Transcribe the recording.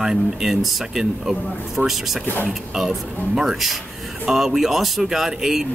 In first or second week of March. We also got a